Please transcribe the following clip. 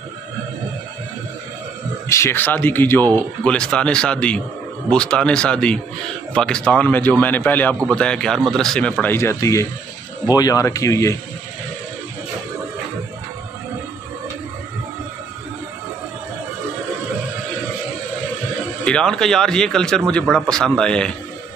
शेख सादी की जो गुलिस्तान सादी, बुस्तान सादी, पाकिस्तान में जो मैंने पहले आपको बताया कि हर मदरसे में पढ़ाई जाती है, वो यहाँ रखी हुई है। ईरान का यार ये कल्चर मुझे बड़ा पसंद आया है।